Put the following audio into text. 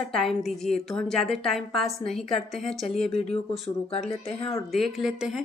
Time दीजिए। तो हम ज़्यादा टाइम पास नहीं करते हैं, चलिए वीडियो को शुरू कर लेते हैं और देख लेते हैं।